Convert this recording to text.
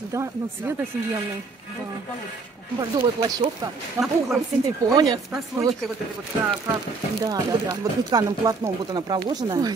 Да, но цвет офигенный. Да. Бордовая плащевка. На пухлом синтепоне. С прослоечкой вот этой вот, Да. Вот тканым полотном вот она проложена. Ой,